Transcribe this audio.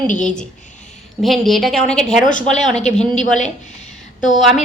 এই যে ভেন্ডি, এটাকে অনেকে ঢেঁড়স বলে, অনেকে ভেন্ডি বলে। তো আমি